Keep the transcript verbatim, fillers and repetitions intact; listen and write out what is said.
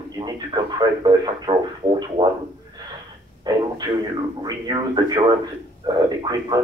You need to compress by a factor of four to one and to reuse the current uh, equipment.